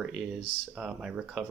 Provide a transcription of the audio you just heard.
Is my recovery.